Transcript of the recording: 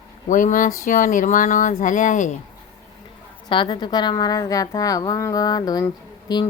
वैमनस्य निर्माण झाले आहे. सार्थ तुकाराम महाराज गाथा अभंग 2 3.